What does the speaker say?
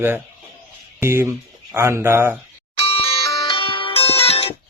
ডিম, আন্ডা।